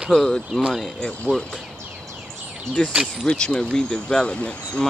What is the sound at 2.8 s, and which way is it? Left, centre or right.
Speech, left.